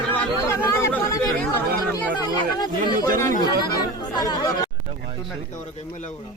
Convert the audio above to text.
ఇంతవరకు ఎమ్మెల్యే కూడా.